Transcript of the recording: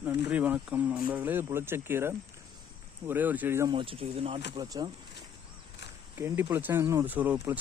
நன்றி, வணக்கம் நண்பர்களே. இது புளிச்சக்கீரை ஒரே ஒரு செடி தான் முளைச்சிட்டு இருக்குது. நாட்டு புளிச்சை, கெண்டி புளிச்சன்னு ஒரு புளிச்ச.